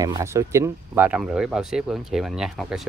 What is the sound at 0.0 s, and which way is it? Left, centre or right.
Speech, centre.